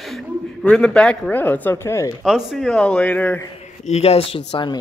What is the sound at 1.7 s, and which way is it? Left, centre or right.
Speech, left.